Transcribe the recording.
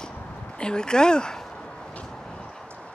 Here we go.